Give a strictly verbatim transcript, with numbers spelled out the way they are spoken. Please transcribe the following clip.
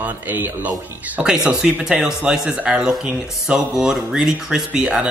On a low heat. Okay, so sweet potato slices are looking so good, really crispy and